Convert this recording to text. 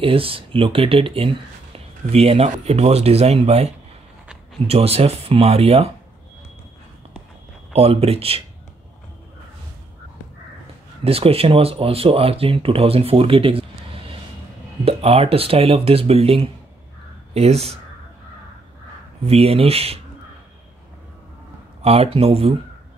Is located in Vienna. It was designed by Joseph Maria Olbrich. This question was also asked in 2004 GATE exam. The art style of this building is Viennese Art Nouveau.